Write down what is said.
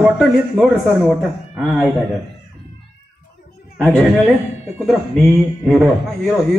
ಒಟ್ಟ ನಿಂತ್ ನೋಡ್ರಿ ಸರ್ ನೀವು ಒಟ್ಟ. ಹಾ, ಆಯ್ತು ಆಯ್ತು. ಆಕ್ಷನ್ ಹೇಳಿ. ಕುಂದ್ರ. ನೀ hero. Hero.